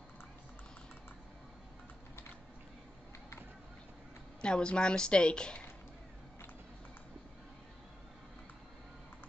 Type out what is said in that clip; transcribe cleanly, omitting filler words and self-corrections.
That was my mistake.